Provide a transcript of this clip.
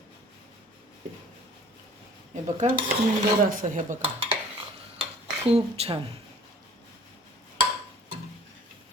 हे बघा, सुंदर असं, हे बघा, खूप छान.